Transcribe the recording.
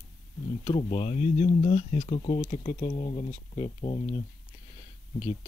Труба, видим, да, из какого-то каталога, насколько я помню.